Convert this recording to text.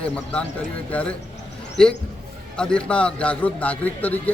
મતદાન કર્યું હોય ત્યારે એક આ દેશના જાગૃત નાગરિક તરીકે.